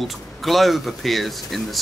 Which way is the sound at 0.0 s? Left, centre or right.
Centre.